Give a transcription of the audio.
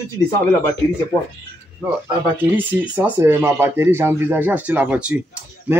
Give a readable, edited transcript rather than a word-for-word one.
Tu descends avec la batterie, c'est quoi? Non, la batterie, si, ça c'est ma batterie. J'envisageais acheter la voiture. Mais